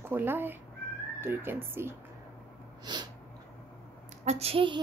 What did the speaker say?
खोला है तो you can see अच्छे हैं।